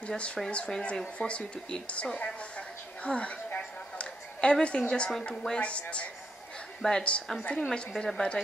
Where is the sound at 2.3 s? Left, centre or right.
Left.